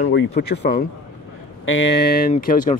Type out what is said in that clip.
Where you put your phone, and Kelly's going to